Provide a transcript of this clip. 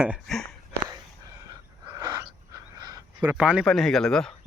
পুরো পানি পানি হয়ে গেল গো।